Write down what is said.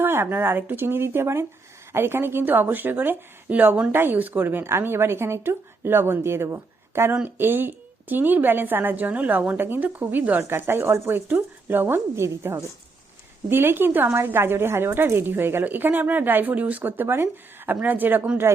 হয় আপনারা আরেকটু চিনি দিতে পারেন। আর এখানে কিন্তু অবশ্যই করে লবণটা ইউজ করবেন। আমি এবার এখানে একটু লবণ দিয়ে দেবো, কারণ এই চিনির ব্যালেন্স আনার জন্য লবণটা কিন্তু খুবই দরকার, তাই অল্প একটু লবণ দিয়ে দিতে হবে। দিলেই কিন্তু আমার গাজরের হালুয়াটা রেডি হয়ে গেল। এখানে আপনারা dry fruit use করতে পারেন, আপনারা যেরকম ড্রাই